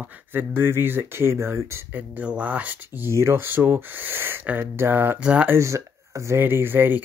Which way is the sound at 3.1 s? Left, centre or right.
Right.